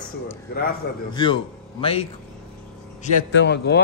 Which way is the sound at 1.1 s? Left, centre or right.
Centre.